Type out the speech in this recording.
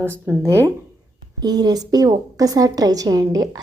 వస్తుంది. ఈ రెసిపీ ఒక్కసారి ట్రై చేయండి.